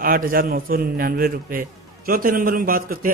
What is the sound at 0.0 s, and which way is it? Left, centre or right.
A man's voice, right.